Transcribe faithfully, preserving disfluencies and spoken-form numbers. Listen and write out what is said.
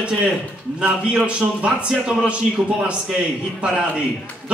Na výročnom dvadsiatom ročníku Považskej hitparády.